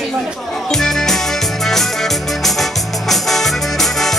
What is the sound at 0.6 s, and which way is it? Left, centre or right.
Music, centre.